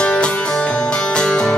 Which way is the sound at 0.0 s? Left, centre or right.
Centre.